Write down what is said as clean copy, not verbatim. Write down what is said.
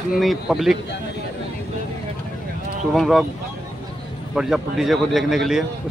इतनी public Shubham rock Prajapur DJ को देखने के लिए।